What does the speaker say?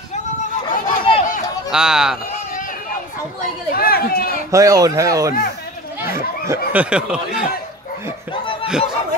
À. Hơi ồn, hơi ồn.